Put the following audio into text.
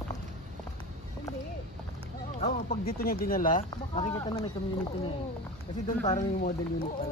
Hindi. Oo, pag dito niyo dinala, makikita na may community na eh. Kasi doon parang yung model unit pa.